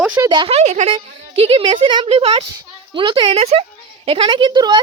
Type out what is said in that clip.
অবশ্যই দেখাই এখানে কি কি মেশিন অ্যাম্পলিফায়ার্স মূলত এনেছে। এখানে কিন্তু রয়েছে।